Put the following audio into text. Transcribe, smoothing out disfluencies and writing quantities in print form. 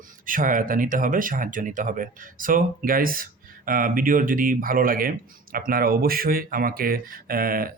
সহায়তা নিতে হবে, সাহায্য নিতে হবে। So guys, video যদি ভালো লাগে আপনারা অবশ্যই আমাকে